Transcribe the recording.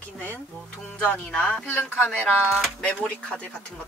여기는 뭐 동전이나 필름 카메라, 메모리 카드 같은 것.